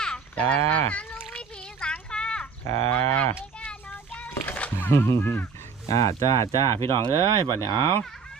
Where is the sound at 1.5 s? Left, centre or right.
Left.